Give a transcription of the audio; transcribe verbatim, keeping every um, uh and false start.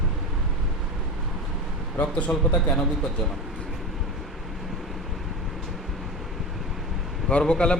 রক্তস্বল্পতা কেন বিপজ্জনক? গর্ভকালে।